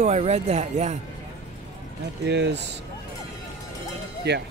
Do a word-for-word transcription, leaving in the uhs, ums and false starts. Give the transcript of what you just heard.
I read that, yeah. That is, yeah.